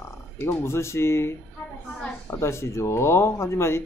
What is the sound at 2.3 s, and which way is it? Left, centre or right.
Speech, left.